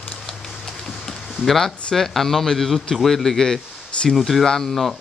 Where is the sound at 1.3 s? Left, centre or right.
Centre.